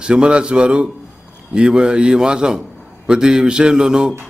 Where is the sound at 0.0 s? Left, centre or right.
Centre.